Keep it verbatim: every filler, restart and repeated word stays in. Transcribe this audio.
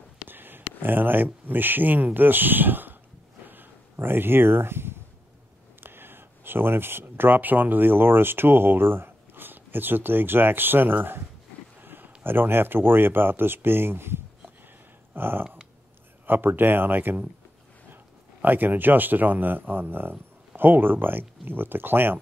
And I machined this right here, so when it drops onto the Aloris tool holder, it's at the exact center. I don't have to worry about this being uh, up or down. I can I can adjust it on the on the holder by with the clamp.